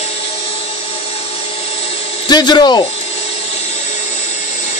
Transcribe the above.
Digital.